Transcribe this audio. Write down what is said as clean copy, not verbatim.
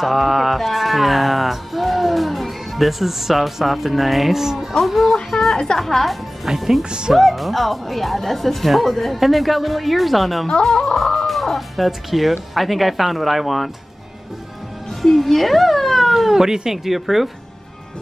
Soft. Yeah. This is so soft and nice. Oh, the little hat. Is that hat? I think so. What? Oh, yeah, this is folded. And they've got little ears on them. Oh! That's cute. I think I found what I want. Cute. What do you think? Do you approve?